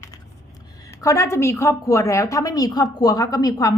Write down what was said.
เขาน่าจะมีครอบครัวแล้ว ถ้าไม่มีครอบครัวเขาก็มีความ